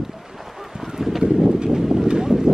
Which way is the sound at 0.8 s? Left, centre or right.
Centre.